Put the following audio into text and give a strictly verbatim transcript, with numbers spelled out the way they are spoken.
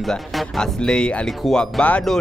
Aslay alikuwa bado.